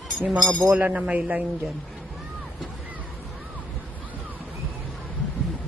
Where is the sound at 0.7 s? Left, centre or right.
Right.